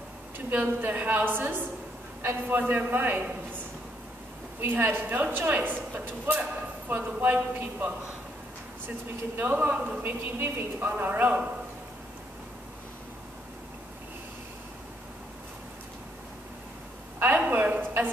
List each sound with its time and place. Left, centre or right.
0.5 s a man's voice: right
9.4 s a man's voice: right
17.5 s a sound: right